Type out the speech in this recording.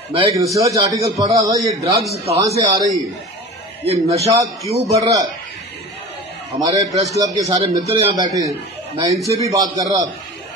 मैं एक research article पढ़ रहा था, ये ड्रग्स कहां से आ रही है, ये नशा क्यों बढ़ रहा है। हमारे प्रेस क्लब के सारे मित्र यहाँ बैठे हैं, मैं इनसे भी बात कर रहा था।